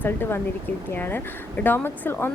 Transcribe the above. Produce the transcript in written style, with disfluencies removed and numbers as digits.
Result വന്നിരിക്കുകയാണ്. ഡോമക്സിൽ.